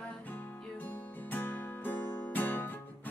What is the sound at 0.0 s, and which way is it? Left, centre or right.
Music, left.